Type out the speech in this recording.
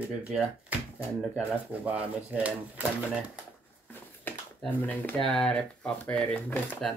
Vielä kännykällä kuvaamiseen, mutta tämmönen käärepaperi, miten sitä